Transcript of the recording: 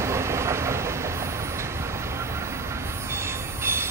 (no speech)